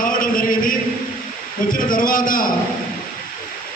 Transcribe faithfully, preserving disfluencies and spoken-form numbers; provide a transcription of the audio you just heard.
రావడం జరిగింది. వచ్చిన తర్వాత.